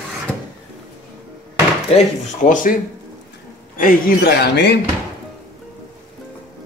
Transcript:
Έχει φουσκώσει, έχει γίνει τραγανή.